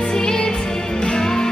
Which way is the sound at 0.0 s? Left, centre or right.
Centre.